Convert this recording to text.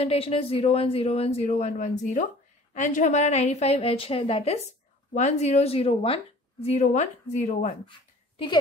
Is 01010110 and जो हमारा 95H है, that is 10010101, ठीक है।